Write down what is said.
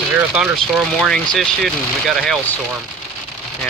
Severe thunderstorm warnings issued, and we got a hailstorm.